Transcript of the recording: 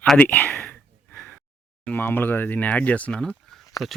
అది మామూలుగా దీన్ని యాడ్ చేస్తున్నాను. సో.